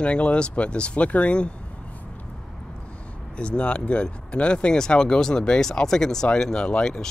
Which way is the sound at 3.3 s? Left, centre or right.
Left.